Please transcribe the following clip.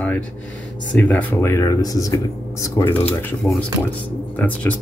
Save that for later. This is going to score you those extra bonus points. That's just